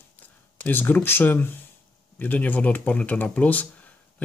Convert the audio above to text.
Jest grubszy, jedynie wodoodporny to na plus.